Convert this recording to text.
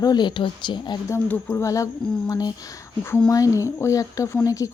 Late হচ্ছে, একদম দুপুরবেলা মানে ঘুমাইনি। ওই একটা ফোনে কি।